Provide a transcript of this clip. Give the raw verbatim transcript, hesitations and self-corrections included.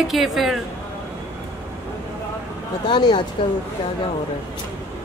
कि फिर पता नहीं आजकल क्या क्या हो रहा है।